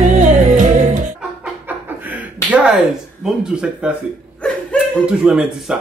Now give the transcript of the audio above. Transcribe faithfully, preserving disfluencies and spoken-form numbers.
Guys, bon m di w sa k pase. M toujou renmen di sa.